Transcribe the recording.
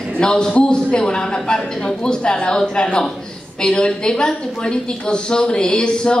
Nos guste, bueno, a una parte nos gusta, a la otra no. Pero el debate político sobre eso.